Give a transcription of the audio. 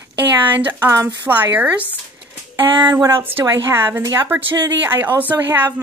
And flyers. And what else do I have? In the opportunity, I also have